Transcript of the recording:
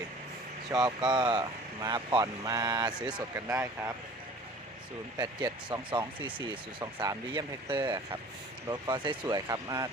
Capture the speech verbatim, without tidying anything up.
ชอบก็มาผ่อนมาซื้อสดกันได้ครับ ศูนย์ แปด เจ็ด สอง สอง สี่ สี่ ศูนย์ สอง สาม ดีเยี่ยมแทรกเตอร์ครับ รถก็ใช้สวยครับมา